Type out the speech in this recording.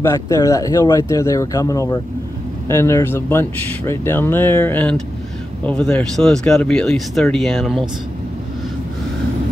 Back there, that hill right there, they were coming over. And there's a bunch right down there and over there. So there's got to be at least 30 animals.